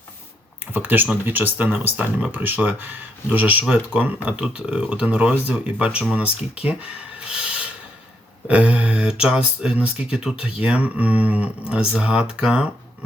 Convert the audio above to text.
Фактично дві частини останні ми пройшли дуже швидко, а тут один розділ, і бачимо, наскільки тут є згадка.